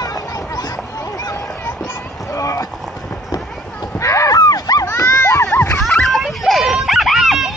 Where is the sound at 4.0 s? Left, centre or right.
Left.